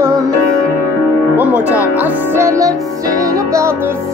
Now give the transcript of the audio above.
One more time. I said let's sing about the